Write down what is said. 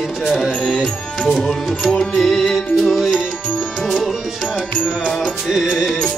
চায় বুলবুলি তুই ফুল শাখাতে।